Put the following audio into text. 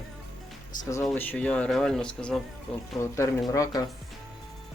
Сказали, що я реально сказав про термін рака.